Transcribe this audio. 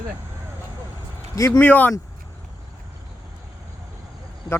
Give me one.